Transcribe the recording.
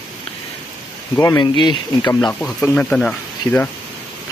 ꯒꯣꯔꯃꯦꯟꯒꯤ ꯏꯟꯀꯝ ꯂꯥꯛꯄ ꯈꯛꯇꯪ ꯅꯠꯇꯅ ꯁꯤꯗ।